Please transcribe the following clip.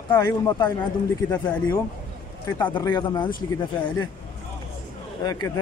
المقاهي والمطاعم عندهم اللي كيدافع عليهم، قطاع الرياضة ما عندوش اللي كيدافع عليه.